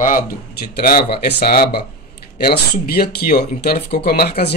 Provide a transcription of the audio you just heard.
Lado de trava, essa aba, ela subia aqui, ó. Então ela ficou com a marcazinha.